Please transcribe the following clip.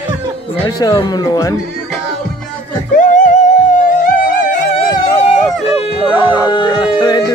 Unoshawa munhu one.